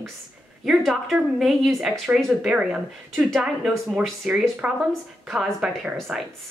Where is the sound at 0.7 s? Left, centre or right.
Centre.